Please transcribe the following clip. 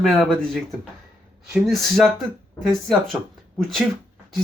Merhaba diyecektim. Şimdi sıcaklık testi yapacağım. Bu çift.